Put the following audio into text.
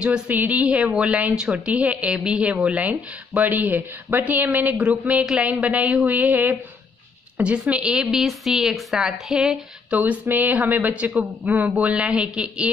जो CD है वो लाइन छोटी है, AB है वो लाइन बड़ी है। बट ये मैंने ग्रुप में एक लाइन बनाई हुई है जिसमें A B C एक साथ है, तो उसमें हमें बच्चे को बोलना है कि।